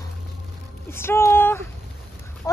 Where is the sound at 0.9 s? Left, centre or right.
Centre.